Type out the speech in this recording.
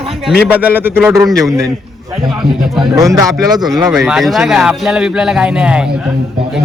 मी बदलला तर तुला ड्रोन घेऊन देईन. ड्रोन तर आपल्यालाच होईल ना भाई, टेन्शन माझं नाही काय, आपल्याला बिपल्याला काय नाही.